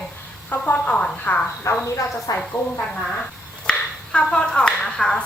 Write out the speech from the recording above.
ข้าวโพดอ่อนค่ะ แล้ววันนี้เราจะใส่กุ้งกันนะ ข้าวโพดอ่อนนะคะ